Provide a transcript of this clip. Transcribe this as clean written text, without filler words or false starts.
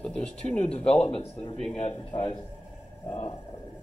But there's two new developments that are being advertised.